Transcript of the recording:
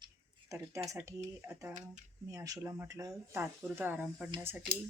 तर त्यासाठी आता मी आशूला म्हटलं तात्पुरता आराम पडण्यासाठी.